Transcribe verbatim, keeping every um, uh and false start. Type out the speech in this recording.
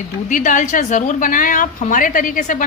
दूधी दालचा ज़रूर बनाएं आप, हमारे तरीके से।